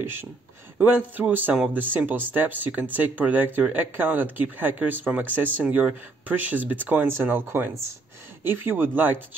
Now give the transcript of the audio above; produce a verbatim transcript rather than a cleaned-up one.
We went through some of the simple steps you can take to protect your account and keep hackers from accessing your precious bitcoins and altcoins. If you would like to